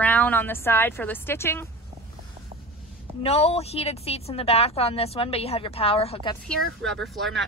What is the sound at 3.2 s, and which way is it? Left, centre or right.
Speech, centre.